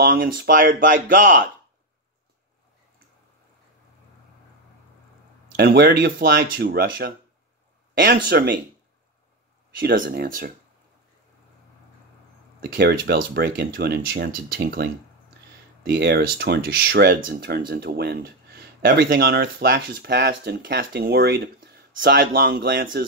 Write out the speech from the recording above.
Inspired by God. And where do you fly to, Russia? Answer me. She doesn't answer. The carriage bells break into an enchanted tinkling. The air is torn to shreds and turns into wind. Everything on earth flashes past and casting worried, sidelong glances.